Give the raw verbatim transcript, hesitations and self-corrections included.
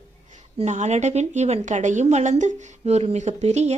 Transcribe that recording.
நாளடைவில் இவன் கடையும் வளர்ந்து ஒரு மிகப்பெரிய